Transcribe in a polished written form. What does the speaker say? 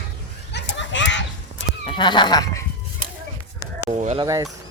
Hello guys.